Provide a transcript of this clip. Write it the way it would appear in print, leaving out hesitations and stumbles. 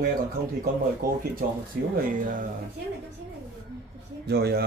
Còn không thì con mời cô chuyện trò một xíu rồi. Chút xíu này, chút xíu này, chút xíu. Rồi.